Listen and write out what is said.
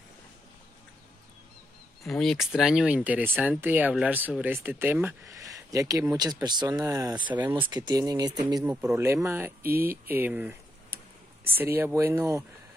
Muy extraño e interesante hablar sobre este tema, ya que muchas personas sabemos que tienen este mismo problema y sería bueno.